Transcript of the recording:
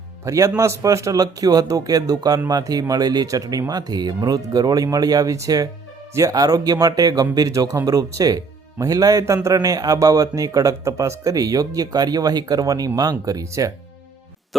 ફરિયાદમાં સ્પષ્ટ લખ્યું હતું કે દુકાનમાંથી મળેલી ચટણીમાંથી મૃત ગરોળી મળી આવી છે, જે આરોગ્ય માટે ગંભીર જોખમરૂપ છે. મહિલાએ તંત્રને આ બાબતની કડક તપાસ કરી યોગ્ય કાર્યવાહી કરવાની માંગ કરી છે. તો.